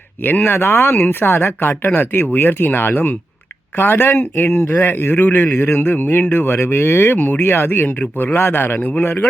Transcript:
என்னதான் மின்சார கட்டணத்தை உயர்த்தினாலும் கடன் என்ற இருளில் இருந்து மீண்டு வரவே முடியாது என்று பொருளாதார நிபுணர்கள்.